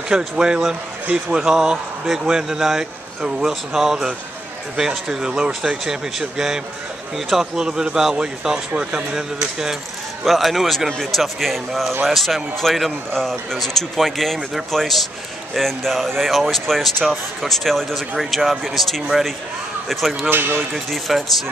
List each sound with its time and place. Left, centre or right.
0.1 s speech: centre
10.2 s speech: centre
20.2 s speech: right
20.7 s speech: centre